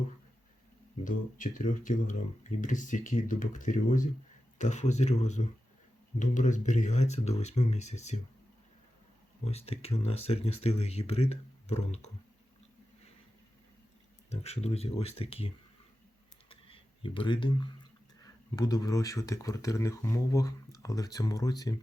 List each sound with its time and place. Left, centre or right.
1.0 s speech: left
9.4 s speech: left
14.3 s speech: left
16.5 s a sound: centre
18.5 s speech: centre